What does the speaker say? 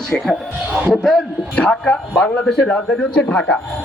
সেখানে। দেন ঢাকা, বাংলাদেশের রাজধানী হচ্ছে ঢাকা।